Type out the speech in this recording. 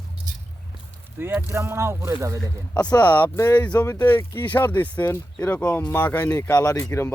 2-1 গ্রাম মনে হয় উপরে যাবে দেখেন। আচ্ছা, আপনি এই জমিতে কি সার দিচ্ছেন? এরকম মাখায়নি কালারই কিরম?